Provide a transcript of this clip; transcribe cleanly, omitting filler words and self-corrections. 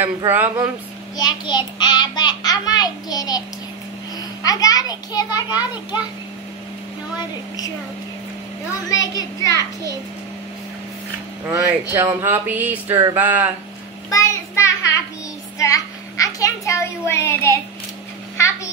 Having problems? Yeah, kids, but I might get it, kids. I got it, kids. I got it, got it. Don't let it drop, kids. Don't make it drop, kids. All right, tell them Happy Easter. Bye. But it's not Happy Easter. I can't tell you what it is. Happy